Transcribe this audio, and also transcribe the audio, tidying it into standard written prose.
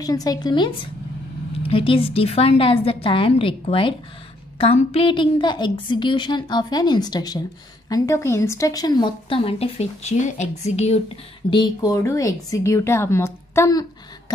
Cycle means it is defined as the time required completing the execution of an instruction. అంటే ఒక instruction మొత్తం, అంటే fetch, execute, decode, execute, ఆ మొత్తం.